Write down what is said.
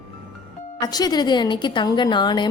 அக்ஷய திருதி அன்னைக்கு தங்க நாணயம்,